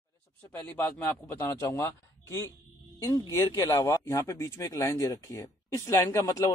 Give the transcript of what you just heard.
सबसे पहली बात मैं आपको बताना चाहूंगा कि इन गियर के अलावा यहाँ पे बीच में एक लाइन दे रखी है। इस लाइन का मतलब